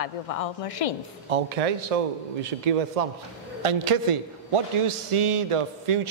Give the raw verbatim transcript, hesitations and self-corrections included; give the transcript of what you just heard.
With our machines. Okay, so we should give a thumb. And Kathy, what do you see the future?